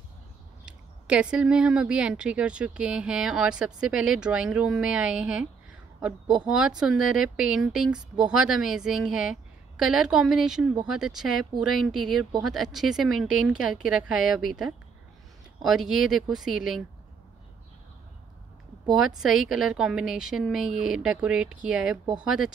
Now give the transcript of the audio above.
Castle में हम अभी एंट्री कर चुके हैं और सबसे पहले ड्राइंग रूम में आए हैं और बहुत सुंदर है, पेंटिंग्स बहुत अमेजिंग है, कलर कॉम्बिनेशन बहुत अच्छा है, पूरा इंटीरियर बहुत अच्छे से मेंटेन करके रखा है अभी तक। और ये देखो सीलिंग बहुत सही कलर कॉम्बिनेशन में ये डेकोरेट किया है, बहुत अच्छा।